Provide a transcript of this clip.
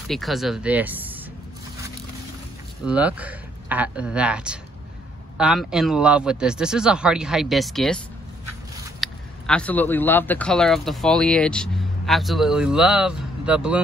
Because of this. Look at that. I'm in love with this. This is a hardy hibiscus. Absolutely love the color of the foliage. Absolutely love the bloom.